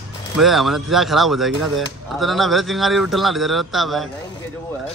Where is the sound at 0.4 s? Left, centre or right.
Centre.